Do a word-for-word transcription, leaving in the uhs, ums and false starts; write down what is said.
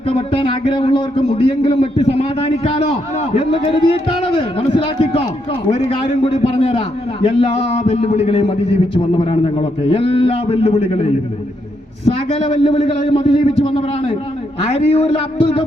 വെട്ടാൻ ആഗ്രഹമുള്ളവർക്ക് മുടിയെങ്കിലും വെട്ടി സമാധാനിക്കാലോ എന്ന് കരുതിയിട്ടാണത്. മനസ്സിലാക്കിക്കോ. ഒരു കാര്യം കൂടി പറഞ്ഞുതരാം. എല്ലാ വെല്ലുവിളികളെയും അതിജീവിച്ചു വന്നവരാണ് ഞങ്ങളൊക്കെ. എല്ലാ വെല്ലുവിളികളെയും, സകല വെല്ലുവിളികളെയും അതിജീവിച്ചു വന്നവരാണ്. അരിയൂരിലെ അബ്ദുൽ.